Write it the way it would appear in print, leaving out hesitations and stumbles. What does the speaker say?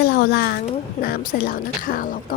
เราล้างน้ำเสร็จแล้วนะคะเราก็